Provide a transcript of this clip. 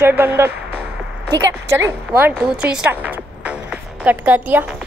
बंदर। ठीक है, चलिए 1 2 3 स्टार्ट। कट कर दिया।